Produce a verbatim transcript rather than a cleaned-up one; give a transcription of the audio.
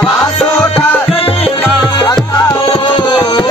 Vasota.